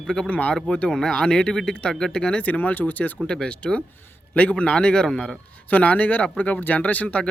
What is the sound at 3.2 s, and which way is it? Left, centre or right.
Speech, centre.